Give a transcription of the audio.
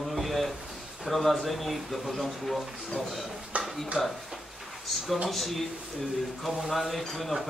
Proponuję wprowadzenie ich do porządku obrad. I tak, z Komisji Komunalnej wpłynął